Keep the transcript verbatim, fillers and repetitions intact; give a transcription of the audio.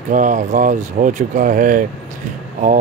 का आगाज़ हो चुका है। और।